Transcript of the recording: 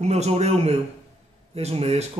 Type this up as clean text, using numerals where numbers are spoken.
Húmedo sobre húmedo, se humedezco.